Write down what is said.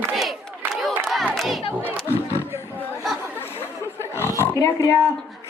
Кря-кря.